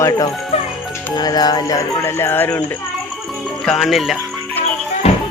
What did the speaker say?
കേട്ടോ. ഞങ്ങളിതാ എല്ലാവരും ഇവിടെ എല്ലാവരും ഉണ്ട്, കാണില്ല.